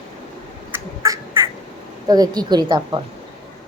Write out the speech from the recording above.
তোকে কি করি তারপর।